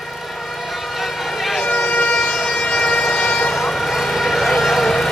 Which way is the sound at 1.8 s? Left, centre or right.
Left.